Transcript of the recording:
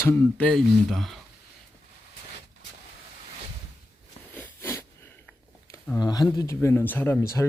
천대입니다. 한두 집에는 사람이 살고.